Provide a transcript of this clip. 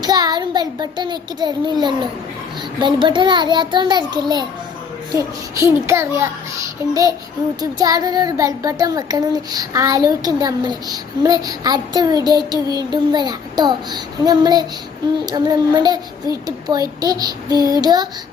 എനിക്ക് ആരും bell button എനിക്ക് തരുന്നില്ലല്ലോ. Bell button അറിയാത്തോണ്ടായിരിക്കില്ലേ? എനിക്കറിയാം. എന്റെ യൂട്യൂബ് ചാനലൊരു ബെൽ ബട്ടൺ വെക്കണമെന്ന് ആലോചിക്കുന്നുണ്ട്. നമ്മൾ അടുത്ത വീഡിയോ ആയിട്ട് വീണ്ടും വരാം കേട്ടോ. നമ്മൾ നമ്മുടെ വീട്ടിൽ പോയിട്ട് വീഡിയോ.